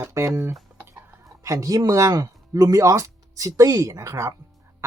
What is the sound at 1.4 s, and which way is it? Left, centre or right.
Speech, right.